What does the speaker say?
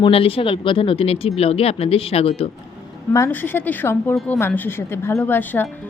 Mona Lisa গল্পকথা নতুন একটি ব্লগে আপনাদের স্বাগত। মানুষের সাথে সম্পর্ক, মানুষের সাথে ভালোবাসা।